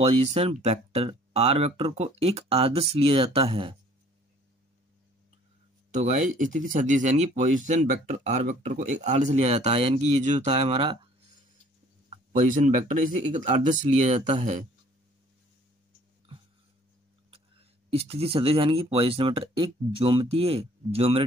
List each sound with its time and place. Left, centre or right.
0.0 s speech: right
5.9 s speech: right
12.3 s speech: right
17.8 s speech: right